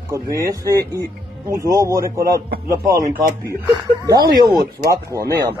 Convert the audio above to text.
Kod Vese i uz ovo rekao da zapalim papir. Da li je ovo cvaklo, nemam.